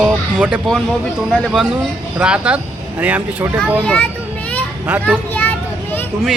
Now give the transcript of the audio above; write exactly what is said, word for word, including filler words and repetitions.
मोठे पवन भाऊ बी तोंडाले बांधून राहतात आणि आमचे छोटे पवन भाऊ, हा, तो तुम्ही.